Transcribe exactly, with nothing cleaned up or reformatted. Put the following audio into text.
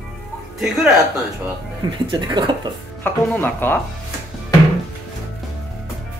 手ぐらいあったんでしょ、だって。めっちゃでかかったっす。箱の中。